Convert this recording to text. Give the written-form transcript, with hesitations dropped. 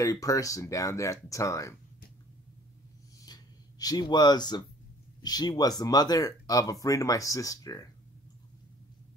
Person down there at the time. She was the mother of a friend of my sister.